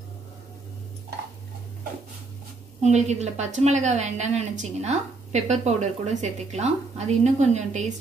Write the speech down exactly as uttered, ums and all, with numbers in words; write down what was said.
உங்களுக்கு இதில் பச்சை மிளகாய் வேண்டாம்னு நினச்சிங்கன்னா பெப்பர் பவுடர் கூட சேர்த்துக்கலாம். அது இன்னும் கொஞ்சம் டேஸ்ட்.